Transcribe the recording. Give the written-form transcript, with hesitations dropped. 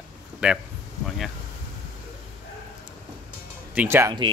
Cực đẹp mọi nha. Tình trạng thì.